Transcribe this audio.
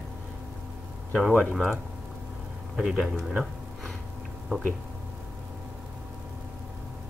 ကျွန်တော်တို့ကဒီမှာ editor ယူမယ်နော်။ Okay။